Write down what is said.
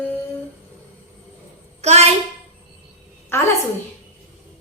काय? आलास होय.